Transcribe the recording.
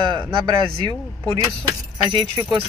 Na Brasil, por isso a gente ficou.